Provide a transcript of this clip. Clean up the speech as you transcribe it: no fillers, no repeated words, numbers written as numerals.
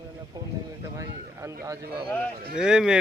Phone একটা ভাই আজবা মনে করে। এই।